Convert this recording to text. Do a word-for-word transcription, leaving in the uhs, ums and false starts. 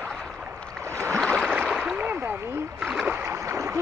Come here, buddy.